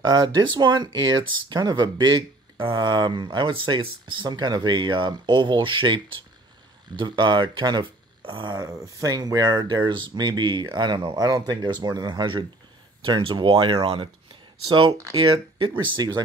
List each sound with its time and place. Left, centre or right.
0.0 s speech: right
7.0 s speech: right
8.6 s speech: right
13.0 s speech: right
14.9 s speech: right
15.1 s speech: right
16.0 s speech: right